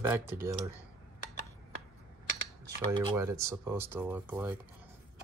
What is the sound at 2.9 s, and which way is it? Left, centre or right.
Speech, centre.